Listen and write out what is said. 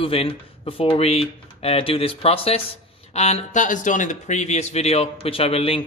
Moving before we do this process, and that is done in the previous video, which I will link.